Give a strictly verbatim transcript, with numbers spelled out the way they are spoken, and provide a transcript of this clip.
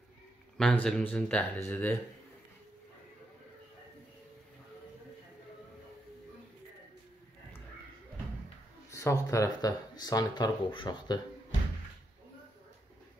Mənzilimizin dəhlizidir. Sağ tərəfdə sanitar qovşaqdır.